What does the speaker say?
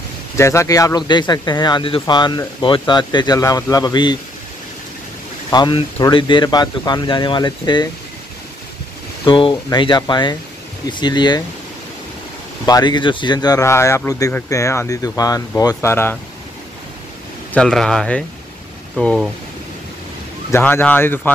जैसा कि आप लोग देख सकते हैं आंधी तूफान बहुत ज़्यादा तेज चल रहा है। मतलब अभी हम थोड़ी देर बाद दुकान में जाने वाले थे तो नहीं जा पाए, इसीलिए बारिश की जो सीज़न चल रहा है आप लोग देख सकते हैं आंधी तूफान बहुत सारा चल रहा है। तो जहाँ जहाँ आंधी तूफान।